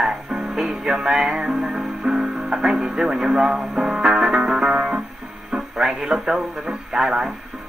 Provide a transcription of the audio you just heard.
He's your man. I think he's doing you wrong. Frankie looked over the skylight.